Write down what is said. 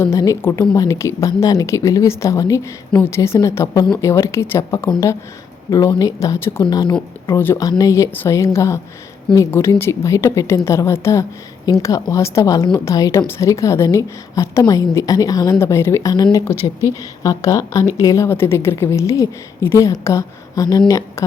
ఉందని, కుటుంబానికి బంధానికి విలువిస్తావని నువ్వు చేసిన తప్పులను ఎవరికీ చెప్పకుండా లోనే దాచుకున్నాను. రోజు అన్నయ్యే స్వయంగా మీ గురించి బయట పెట్టిన తర్వాత ఇంకా వాస్తవాలను దాయటం సరికాదని అర్థమైంది అని ఆనందభైరవి అనన్యకు చెప్పి, అక్క అని లీలావతి దగ్గరికి వెళ్ళి, ఇదే అక్క అనన్య.